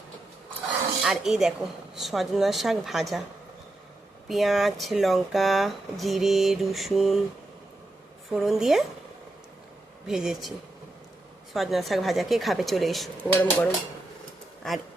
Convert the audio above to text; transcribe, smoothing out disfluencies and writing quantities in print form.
আর এই দেখো সজনা শাক ভাজা, পেঁয়াজ, লঙ্কা, জিরে, রসুন ফোড়ন দিয়ে ভেজেছি। সজনা শাক ভাজা কে খাবে চলে এসো, গরম গরম। আর।